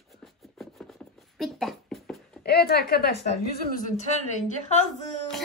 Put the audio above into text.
Bitti. Evet arkadaşlar, yüzümüzün ten rengi hazır.